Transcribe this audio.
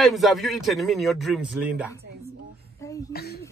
Times have you eaten me in your dreams, Linda?